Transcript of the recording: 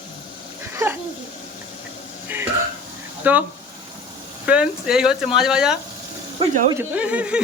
তো ফ্রেন্ডস, এই হচ্ছে মাছ ভাজা। ওই যা, ওই যা।